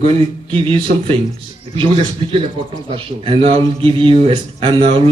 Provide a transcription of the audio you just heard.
Going to give you some things, Et puis je vais vous expliquer l'importance de la chose. And I'll give you and I'll